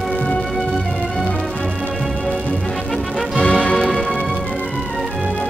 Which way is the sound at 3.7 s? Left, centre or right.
Centre.